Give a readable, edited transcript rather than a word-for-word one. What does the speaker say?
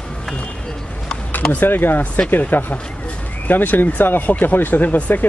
אני עושה רגע סקר ככה. גם מי שנמצא רחוק יכול להשתתף בסקר.